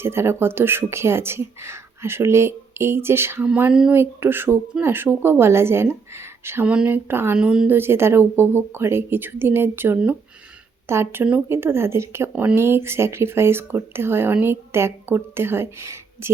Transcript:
তারা কত সুখে আছে। আসলে এই যে সামান্য একটু সুখ, না সুখও বলা যায় না, সামান্য একটু আনন্দ যে তারা উপভোগ করে কিছুদিনের জন্য, তার জন্যও কিন্তু তাদেরকে অনেক স্যাক্রিফাইস করতে হয়, অনেক ত্যাগ করতে হয়। যে।